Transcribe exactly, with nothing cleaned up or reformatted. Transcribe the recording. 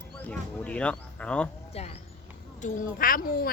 เลี้ยงดูดีเนาะเอา จ้ะ จูงพาหมูมา